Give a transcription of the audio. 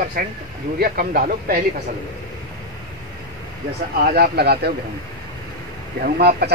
Urea कम डालो पहली फसल में। जैसे आज आप लगाते हो गेहूँ, गेहूँ में आप 50।